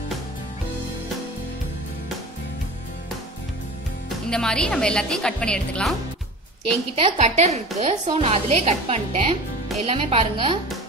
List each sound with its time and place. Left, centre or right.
4.3 s a woman's voice: centre
7.0 s a woman's voice: right